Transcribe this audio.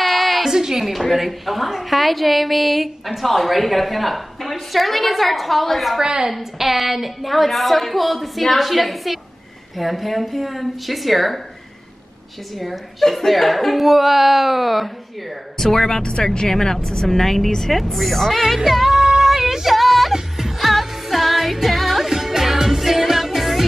This is Jamie, everybody. Oh, hi. Hi, Jamie. I'm tall. You ready? You gotta pan up. Sterling is our tallest friend, and now it's so cool to see that she doesn't see. Pan, pan, pan. She's here. She's here. She's there. Whoa. I'm here. So we're about to start jamming out to some 90s hits. We are. Upside down, bouncing up.